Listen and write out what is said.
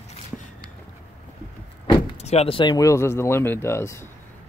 It's got the same wheels as the Limited does.